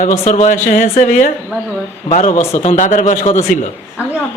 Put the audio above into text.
কয় বছর বয়সে হয়েছে বিয়ে? 12 বছর। 12 বছর। তখন দাদার বয়স কত ছিল? আমি।